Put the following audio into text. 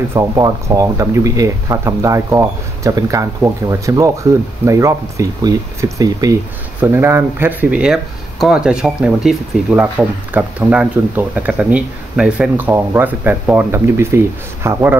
112 ปอนด์ของ WBA ถ้าทำได้ก็จะเป็นการทวงเข็มขัดแชมป์โลกคืนในรอบ 14 ปี ส่วนทางด้านเพชร CPF ก็จะชกในวันที่ 14 ตุลาคมกับทางด้านจุนโตะนากาตานิในเส้นของ 118 ปอนด์ WBC หากว่า